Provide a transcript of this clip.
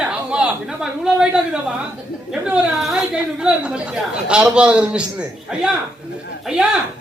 ஆமா. என்னப்பா இவ்வளவு வெயிட் ஆகுதாப்பா? எப்படி ஒரு 1500 கிலோ இருக்கும் பாத்தீங்க? அரபாகிற மிஷின். ஐயா ஐயா.